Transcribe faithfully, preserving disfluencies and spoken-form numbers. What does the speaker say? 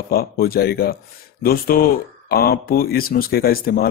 हो जाएगा। दोस्तों, आप इस नुस्खे का इस्तेमाल।